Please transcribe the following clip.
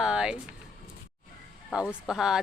Bye. पाऊस पहा.